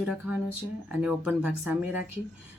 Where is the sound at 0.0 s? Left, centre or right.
Centre.